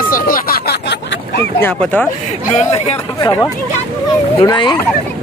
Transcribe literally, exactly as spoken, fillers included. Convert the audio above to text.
Nyapa toh? Siapa? Luna ya?